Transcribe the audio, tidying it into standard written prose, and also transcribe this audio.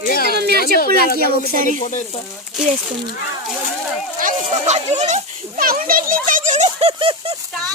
Mummy, ఆ చెప్పులు నాకు ఇవ్వవు ఒకసారి. ఇవి వేసుకున్నాను.